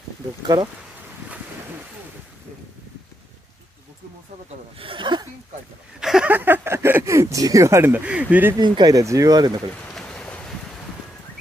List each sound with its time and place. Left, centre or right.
4.8 s speech: right
5.9 s speech: centre
6.2 s speech: right
7.8 s speech: centre
8.5 s speech: right
8.9 s speech: right
9.9 s vehicle: centre